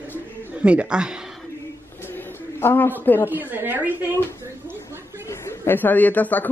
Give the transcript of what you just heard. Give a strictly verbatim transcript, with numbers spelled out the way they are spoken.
Mira, ay. Ah, espérate. Esa dieta está